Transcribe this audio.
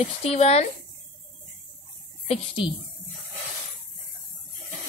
61, 60.